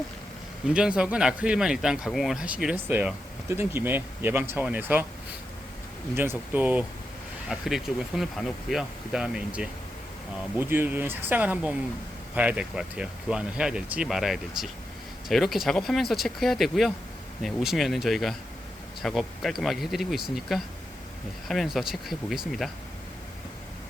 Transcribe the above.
운전석은 아크릴만 일단 가공을 하시기로 했어요. 뜯은 김에 예방 차원에서 운전석도 아크릴 쪽은 손을 봐놓고요. 그 다음에 이제 모듈은 색상을 한번 봐야 될 것 같아요. 교환을 해야 될지 말아야 될지. 자, 이렇게 작업하면서 체크해야 되고요. 네, 오시면은 저희가 작업 깔끔하게 해드리고 있으니까 하면서 체크해 보겠습니다.